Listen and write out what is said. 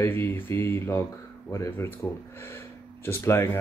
JVLog, whatever it's called. Just playing